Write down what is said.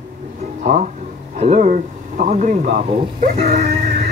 Ha? Hello? Naka-green ba ako?